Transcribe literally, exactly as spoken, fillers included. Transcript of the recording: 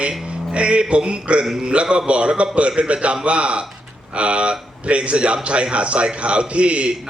เอ้ผมเกริ่นแล้วก็บอกแล้วก็เปิดเป็นประจำว่า เพลงสยามชัยหาดทรายขาวที่